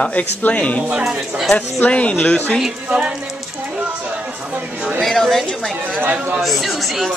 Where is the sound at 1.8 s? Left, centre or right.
Left.